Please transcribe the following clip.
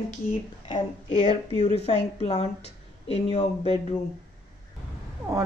Keep an air purifying plant in your bedroom.